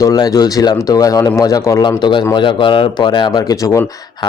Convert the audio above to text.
দোলনায় ঝুলছিলাম। তো গাইস অনেক মজা করলাম। তো গাইস মজা করার পরে আবার কিছুক্ষণ।